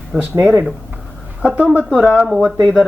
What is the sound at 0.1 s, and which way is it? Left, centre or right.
Speech, centre.